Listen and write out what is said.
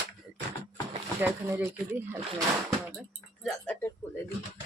এটা এখানে রেখে দিই, এখানে রাখতে হবে। জানলাটা খুলে দিই।